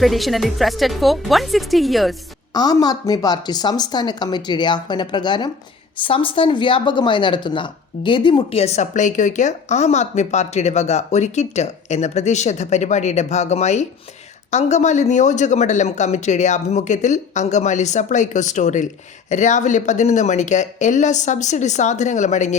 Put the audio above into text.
Traditionally trusted for 160 years. Aam Aadmi party സംസ്ഥാന കമ്മിറ്റിയുടെ ആഹ്വാനപ്രകാരം സംസ്ഥാന വ്യാപകമായി നടത്തുന്ന ഗതിമുട്ടിയ സപ്ലൈകോയ്ക്ക് ആം ആദ്മി പാർട്ടിയുടെ വക ഒരു കിറ്റ് എന്ന പ്രതിഷേധ പരിപാടിയുടെ ഭാഗമായി അങ്കമാലി നിയോജക മണ്ഡലം കമ്മിറ്റിയുടെ ആഭിമുഖ്യത്തിൽ അങ്കമാലി സപ്ലൈകോ സ്റ്റോറിൽ രാവിലെ 11 മണിക്ക് എല്ലാ സബ്സിഡി സാധനങ്ങളും അടങ്ങിയ.